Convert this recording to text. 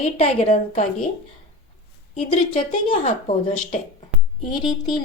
ಲೈಟಾಗಿರೋದಕ್ಕಾಗಿ ಇದ್ರ ಜೊತೆಗೆ ಹಾಕ್ಬೋದು ಅಷ್ಟೇ. ಈ ರೀತಿ.